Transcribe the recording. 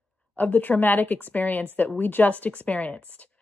of the traumatic experience that we just experienced.